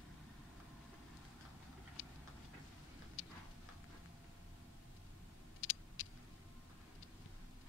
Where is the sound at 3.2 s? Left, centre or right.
Left.